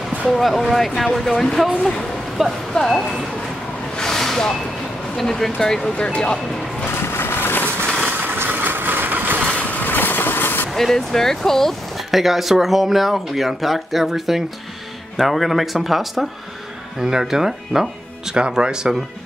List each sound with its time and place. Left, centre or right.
0.3 s speech: centre
2.4 s speech: centre
2.7 s speech: centre
4.0 s vehicle: centre
5.1 s speech: centre
7.2 s vehicle: left
8.5 s vehicle: right
9.5 s vehicle: left
10.7 s speech: centre
12.2 s speech: centre